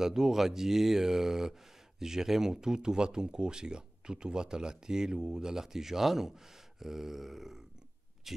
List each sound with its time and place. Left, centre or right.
0.0 s a man's voice: centre